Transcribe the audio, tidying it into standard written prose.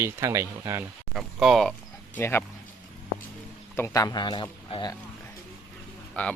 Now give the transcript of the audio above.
ทางไหนงานครับก็เนี่ยครับ ต้องตามหานะครับ